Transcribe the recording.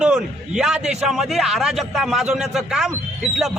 या देशामध्ये अराजकता माजवण्याचं काम इथलं.